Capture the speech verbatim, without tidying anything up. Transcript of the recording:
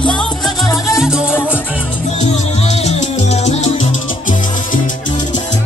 Hombre caballero.